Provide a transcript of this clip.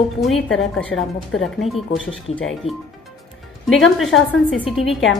पूरी तरह कचरा मुक्त रखने की कोशिश की जाएगी। निगम प्रशासन सीसीटीवी कैमरे।